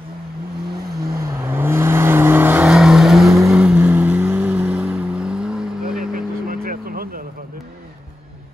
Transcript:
Jag vet inte som en 1300 i alla fall.